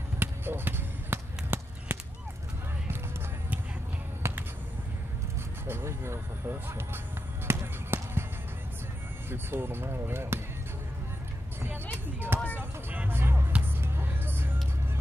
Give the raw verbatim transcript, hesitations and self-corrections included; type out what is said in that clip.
Oh. That little girl's a hustler. She pulled them out of that one.